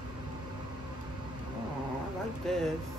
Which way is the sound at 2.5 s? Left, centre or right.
Centre.